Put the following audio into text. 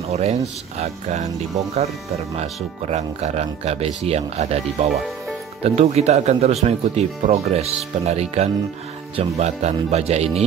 Orange akan dibongkar, termasuk rangka-rangka besi yang ada di bawah. Tentu kita akan terus mengikuti progres penarikan jembatan baja ini.